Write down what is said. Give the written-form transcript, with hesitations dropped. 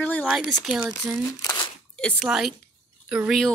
I really like the skeleton. It's like a real.